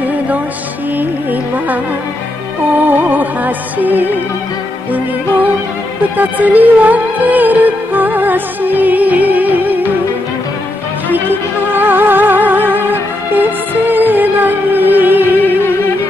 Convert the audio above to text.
の島大橋、海を二つに分ける橋、引き返せない。